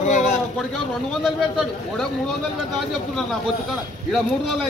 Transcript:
కొడుకే 200 పెడతాడు, వాడే 300 పెడతా అని చెప్తున్నారు. నా బొచ్చు కాడ ఇక్కడ 3 రోజులు.